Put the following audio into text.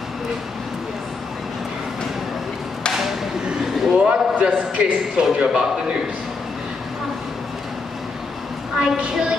What does Casey told you about the news? I kill